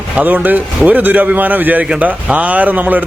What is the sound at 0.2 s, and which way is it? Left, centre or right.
Speech, right.